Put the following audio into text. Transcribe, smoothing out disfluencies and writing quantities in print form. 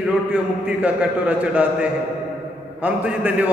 रोटी और मुक्ति का कटोरा चढ़ाते हैं। हम तुझे धन्यवाद।